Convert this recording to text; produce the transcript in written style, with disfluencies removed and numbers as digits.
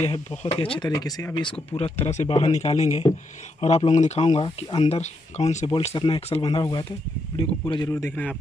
यह बहुत ही अच्छे तरीके से। अभी इसको पूरा तरह से बाहर निकालेंगे और आप लोगों को दिखाऊंगा कि अंदर कौन से बोल्ट से अपना एक्सल बंधा हुआ है। तो वीडियो को पूरा ज़रूर देखना है आप।